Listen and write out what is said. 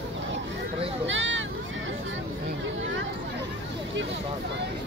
Prego.